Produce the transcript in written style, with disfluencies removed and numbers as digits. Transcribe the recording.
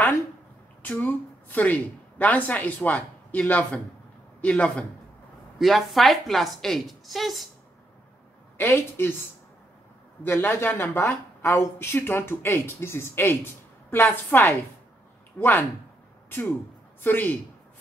1, 2, 3. The answer is what? 11. 11. We have 5 plus 8. Since 8 is the larger number, I'll shoot on to 8. This is 8 plus 5. 1, 2, 3,